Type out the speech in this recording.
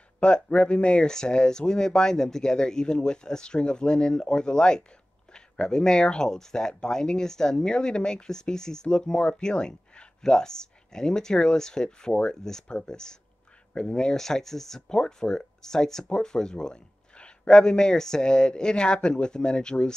But Rabbi Meir says we may bind them together even with a string of linen or the like. Rabbi Meir holds that binding is done merely to make the species look more appealing. Thus, any material is fit for this purpose. Rabbi Meir cites support for his ruling. Rabbi Meir said, it happened with the men of Jerusalem.